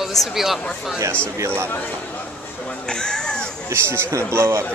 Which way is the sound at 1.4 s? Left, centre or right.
Right.